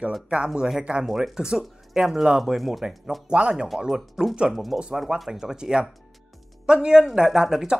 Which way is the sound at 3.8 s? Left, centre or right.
Centre.